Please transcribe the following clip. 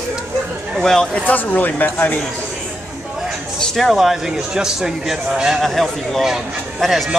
Well, it doesn't really matter. I mean, sterilizing is just so you get a healthy log. That has